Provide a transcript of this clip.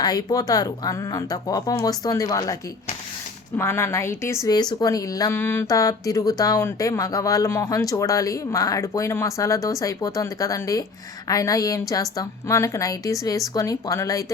అయిపోతారు అన్నంత కోపం వస్తుంది వాళ్ళకి. మన నైటీస్ వేసుకొని ఇల్లంతా తిరుగుతూ ఉంటే మగవాళ్ళ మొహం చూడాలి, మాడిపోయిన మసాలా దోశ అయిపోతుంది కదండి. అయినా ఏం చేస్తాం, మనకి నైటీస్ వేసుకొని పనులైతే.